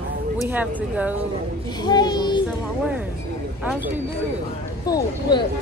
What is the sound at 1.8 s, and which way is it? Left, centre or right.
Speech, centre.